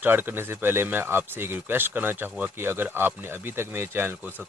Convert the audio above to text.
Start करने से पहले मैं आपसे एक रिक्वेस्ट करना चाहूँगा कि अगर आपने अभी तक मेरे चैनल को।